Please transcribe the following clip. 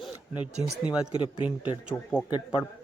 અને જીન્સની વાત કરીએ પ્રિન્ટેડ, જો પોકેટ પણ.